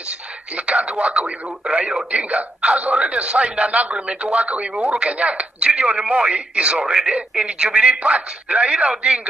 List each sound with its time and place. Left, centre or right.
0.7 s speech: right